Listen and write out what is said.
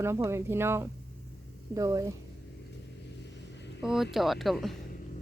เนาะพ่อแม่พี่น้อง โดย โอ้ จอดกับ